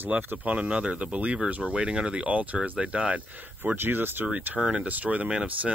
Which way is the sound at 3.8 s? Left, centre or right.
Right.